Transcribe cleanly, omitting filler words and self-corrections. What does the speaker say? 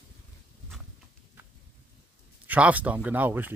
Schafsdarm, genau, richtig.